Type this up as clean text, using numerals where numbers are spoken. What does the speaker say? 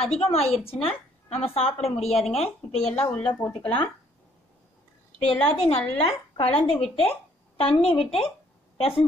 அதிகமாயிருச்சுன்னா நம்ம சாப்பிட முடியாதுங்க. இப்போ எல்லாம் உள்ளே போட்டுக்கலாம். இப்போ எல்லாத்தையும் நல்லா கலந்து விட்டு தண்ணி விட்டு பிசைஞ்சு.